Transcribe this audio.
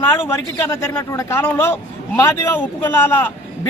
నాడు వర్గీకరణ జరిగినటువంటి కాలంలో మాదిగ ఉపకులాల